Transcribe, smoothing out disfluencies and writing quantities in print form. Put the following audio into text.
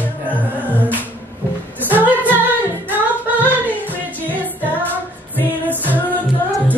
Down. So time, don't burning bridges down.